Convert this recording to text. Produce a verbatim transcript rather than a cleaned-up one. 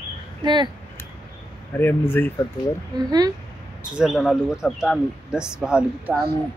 ሪኦም ዘይፈልጡ በል። እቲ ዘለናሉ ቦታ ብጣዕሚ ደስ በሃሊ፣ ብጣዕሚ።